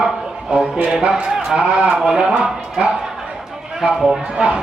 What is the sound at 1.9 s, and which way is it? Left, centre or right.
A man's voice, centre.